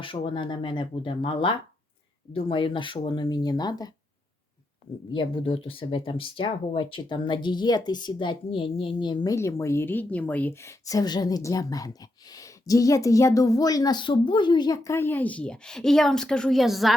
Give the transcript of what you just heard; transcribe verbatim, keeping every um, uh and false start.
Що вона на мене буде мала. Думаю, на що воно мені треба. Я буду ото себе там стягувати чи там на дієти сідати. Ні, ні, ні, милі мої, рідні мої, це вже не для мене. Дієти, я довольна собою, яка я є. І я вам скажу, я завжди.